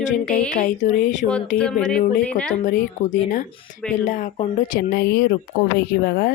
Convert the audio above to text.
ಮೆಣಸಿನ್ಕಾಯಿ, ಕಾಯಿ ತುರಿ, ಶುಂಠಿ, ಬೆಳ್ಳುಳ್ಳಿ, ಕೊತ್ತಂಬರಿ, ಪುದೀನ ಎಲ್ಲ ಹಾಕ್ಕೊಂಡು ಚೆನ್ನಾಗಿ ರುಬ್ಕೋಬೇಕು ಇವಾಗ.